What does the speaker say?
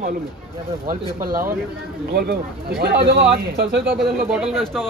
मालूम है। वॉलपेपर लाओ। वॉलपेपर इसके अलावा देखो आज सरसों तौर पर देख लो, बॉटल का स्टॉक।